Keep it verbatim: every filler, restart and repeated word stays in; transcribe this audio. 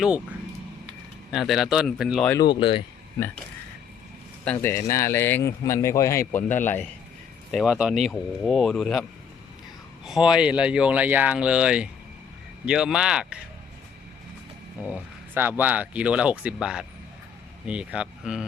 ลูก นะแต่ละต้นเป็นร้อยลูกเลยนะ ตั้งแต่หน้าแล้งมันไม่ค่อยให้ผลเท่าไหร่ แต่ว่าตอนนี้โหดูครับ ห้อยระโยงระยางเลย เยอะมาก โอ้ทราบว่ากิโลละหกสิบบาท นี่ครับอืม